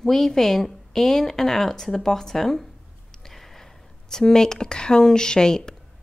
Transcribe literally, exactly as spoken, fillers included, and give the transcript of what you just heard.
Weaving in and out to the bottom to make a cone shape.